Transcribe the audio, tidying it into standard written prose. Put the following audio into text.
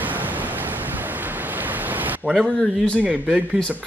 Whenever you're using a big piece of